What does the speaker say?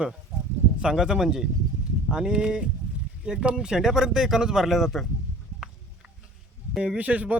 सांगायचं म्हणजे आणि एकदम शेंड्यापर्यंत एकानच भरलं जातं. विशेष.